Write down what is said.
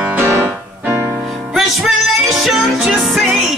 Rich relations, you see.